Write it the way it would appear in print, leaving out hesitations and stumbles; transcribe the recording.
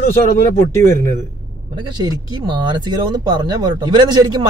ദിവസം ഓരോന്നിനെ പൊട്ടി വരുന്നത്. ഇവനൊക്കെ ശരിക്കും മാനസിക രോഗം എന്ന് പറഞ്ഞാൽ പോരട്ടോ. ഇവരൊന്നും ശരിക്കും.